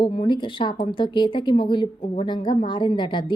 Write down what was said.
ఓ ముని శాపంతో Ketaki మొగిలి వనంగా మారిందట.